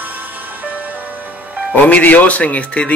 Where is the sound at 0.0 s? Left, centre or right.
Right.